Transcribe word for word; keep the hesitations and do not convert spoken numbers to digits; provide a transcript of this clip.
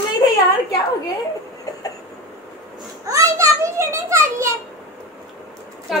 नहीं थे यार, क्या हो गया? ओए, भाभी चीटिंग कर रही है।